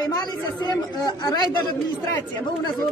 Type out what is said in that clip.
Займалися цим райдержадміністрація, бо у нас.